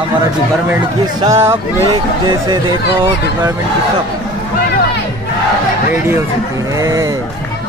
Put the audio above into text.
हमारा डिपार्टमेंट की सब एक जैसे देखो, डिपार्टमेंट की सब रेडी हो चुकी है।